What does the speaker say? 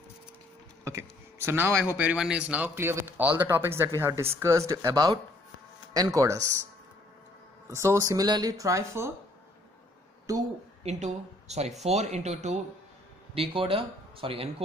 Okay, so now I hope everyone is now clear with all the topics that we have discussed about encoders. So similarly, try for 4 into 2 encoder.